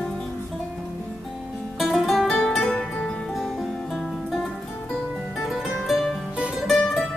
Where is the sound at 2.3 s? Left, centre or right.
Centre.